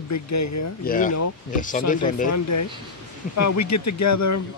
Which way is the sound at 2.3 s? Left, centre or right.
Left.